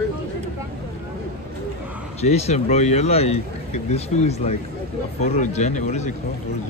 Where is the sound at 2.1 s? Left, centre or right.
Left.